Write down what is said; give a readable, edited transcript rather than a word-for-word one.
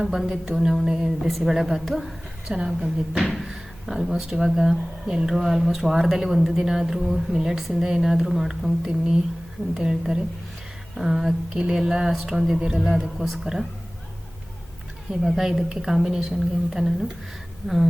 ಬಂದಿತ್ತು ನವಣೆ ಬಿಸಿಬೇಳೆಬಾತು ಚೆನ್ನಾಗಿ ಬಂದಿತ್ತು. ಆಲ್ಮೋಸ್ಟ್ ಇವಾಗ ಎಲ್ಲರೂ ಆಲ್ಮೋಸ್ಟ್ ವಾರದಲ್ಲಿ ಒಂದು ದಿನ ಆದರೂ ಮಿಲೆಟ್ಸಿಂದ ಏನಾದರೂ ಮಾಡ್ಕೊಂಡು ತಿನ್ನಿ ಅಂತ ಹೇಳ್ತಾರೆ. ಅಕ್ಕಿಲಿ ಎಲ್ಲ ಅಷ್ಟೊಂದು ಇದಿರಲ್ಲ, ಅದಕ್ಕೋಸ್ಕರ. ಇವಾಗ ಇದಕ್ಕೆ ಕಾಂಬಿನೇಷನ್ಗೆ ಅಂತ ನಾನು.